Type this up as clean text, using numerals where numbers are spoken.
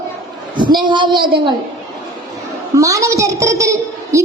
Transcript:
സ്നേഹാഭിവാദ്യങ്ങൾ. മാനവ ചരിത്രത്തിൽ.